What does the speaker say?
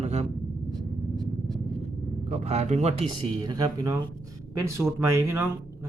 นะครับ ก็ผ่านเป็นงวดที่ 4 นะครับพี่น้องเป็นสูตรใหม่พี่น้องนะ